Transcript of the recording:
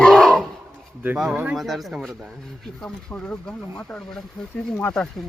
ಬಾ, ಹೋಗಿ ಮಾತಾಡ್ಸ್ಕೊಂಬರದ. ಮಾತಾಡ್ಬೇಡ ಅಂತ ಹೇಳ್ತೀವಿ, ಮಾತಾಡ್ಸಿ.